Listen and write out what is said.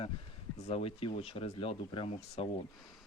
Залетіло через ляду прямо в салон.